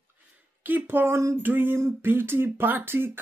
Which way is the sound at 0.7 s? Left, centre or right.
Right.